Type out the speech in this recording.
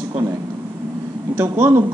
Se conectam. Então, quando